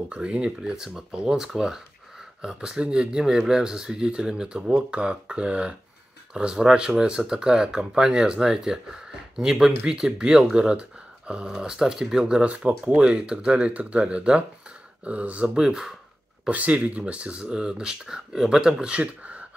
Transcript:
Украине, привет всем от Полонского. Последние дни мы являемся свидетелями того, как разворачивается такая кампания, знаете, не бомбите Белгород, оставьте Белгород в покое и так далее, и так далее, да? Забыв, по всей видимости, значит, об этом кричит